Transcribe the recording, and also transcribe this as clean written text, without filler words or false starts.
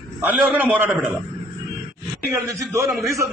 ಅಲ್ಲಿವರೆಗೂ ನಮ್ಮ ಹೋರಾಟ ಬಿಡಲ್ಲ. ನಿಲ್ಸಿದ್ದು ನಮ್ಗೆ ರೀಸನ್.